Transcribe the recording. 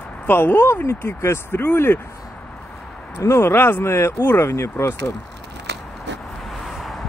Половники, кастрюли. Ну, разные уровни просто.